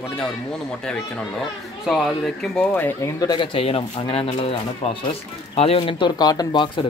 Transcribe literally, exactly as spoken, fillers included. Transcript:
കൊണ്ട് ഞാൻ ഒരു മൂന്ന് മുട്ടയെ വെക്കണുള്ളൂ. സോ അത് വെക്കുമ്പോൾ എന്തൊക്കെ ചെയ്യണം അങ്ങനെ എന്നുള്ളതാണ് പ്രോസസ്സ്. ആദ്യം ഇങ്ങനത്തെ ഒരു കാർട്ടൺ ബോക്സ്.